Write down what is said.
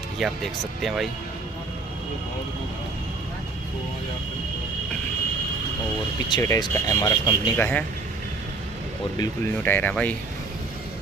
ये आप देख सकते हैं भाई। और पीछे टायर इसका MRF company का है और बिल्कुल न्यू टायर है भाई।